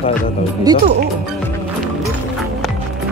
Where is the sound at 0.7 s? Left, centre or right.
Centre.